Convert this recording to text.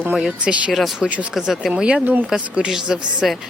Думаю, це ще раз хочу сказати, моя думка, скоріш за все.